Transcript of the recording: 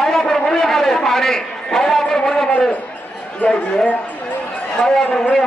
மயிலாப்பூர் முருகன் மாடு. மயிலாப்பூர் முருகன் மாடு. மயிலாப்பூர் முருகன்.